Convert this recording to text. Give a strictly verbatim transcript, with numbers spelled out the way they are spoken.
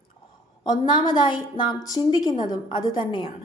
ഒന്നാമതായി നാം ചിന്തിക്കുന്നതും അതുതന്നെയാണ്.